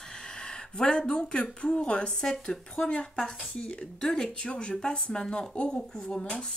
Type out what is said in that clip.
Voilà donc pour cette première partie de lecture. Je passe maintenant au recouvrement.